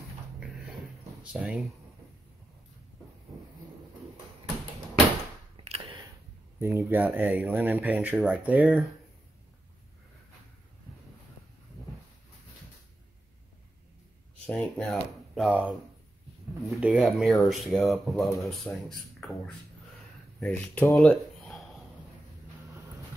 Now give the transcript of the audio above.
Same. Then you've got a linen pantry right there. Sink. Now, we do have mirrors to go up above those sinks, of course. There's your toilet.